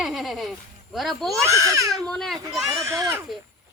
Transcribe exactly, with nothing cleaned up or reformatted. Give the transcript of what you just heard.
ঘরে বউ আছে, সেটি ওর মনে আছে যে ঘরে বউ আছে।